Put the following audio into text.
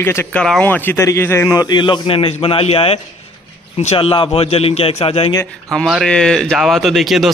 के चेक कर रहा हूँ अच्छी तरीके से। ये लोग ने नेस्ट बना लिया है। इंशाल्लाह बहुत जल्द इनके एग्स आ जाएंगे। हमारे जावा तो देखिए दोस्तों।